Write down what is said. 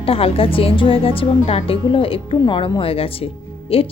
হালকা চেঞ্জ হয়ে গেছে এবং ডাঁটিগুলো একটু নরম হয়ে গেছে। এর